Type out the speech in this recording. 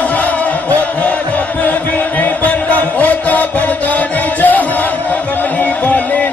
ओदा रब भी नहीं बनदा, ओदा बनदा नहीं जहान। कमली वाले।